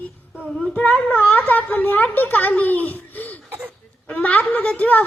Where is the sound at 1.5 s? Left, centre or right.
Left.